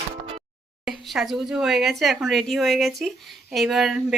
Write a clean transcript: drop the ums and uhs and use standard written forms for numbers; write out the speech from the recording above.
সাজুগুজু হয়ে গেছে, এখন রেডি হয়ে গেছি। এইবার।